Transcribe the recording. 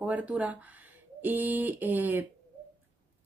Cobertura y